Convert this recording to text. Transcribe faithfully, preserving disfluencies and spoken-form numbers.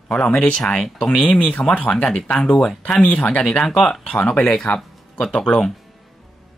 เพราะเราไม่ได้ใช้ ตรงนี้มีคำว่าถอนการติดตั้งด้วย ถ้ามีถอนการติดตั้งก็ถอนออกไปเลยครับ กดตกลง